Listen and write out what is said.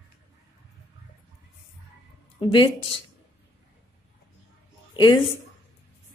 Which is